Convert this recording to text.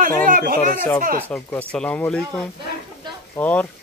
Farm की तरफ से आपको सबको अस्सलाम वालेकुम। और।